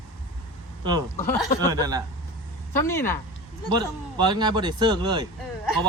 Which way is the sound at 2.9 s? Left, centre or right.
Centre.